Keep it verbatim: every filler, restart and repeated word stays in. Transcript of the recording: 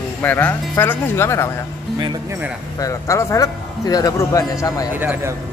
Merah, velgnya juga merah, Mas ya? Velgnya merah. Velg. Kalau velg tidak ada perubahan ya, sama ya? Tidak ada.